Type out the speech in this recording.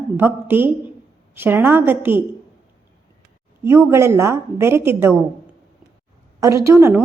ಭಕ್ತಿ, ಶರಣಾಗತಿ ಇವುಗಳೆಲ್ಲ ಬೆರೆತಿದ್ದವು. ಅರ್ಜುನನು.